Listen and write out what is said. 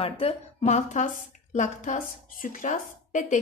Vardı. Maltaz, laktaz, sükraz ve